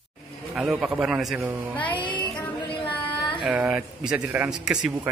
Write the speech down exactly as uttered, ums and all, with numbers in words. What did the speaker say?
Halo, apa kabar Marcelo? Baik, alhamdulillah. Uh, bisa ceritakan kesibukan.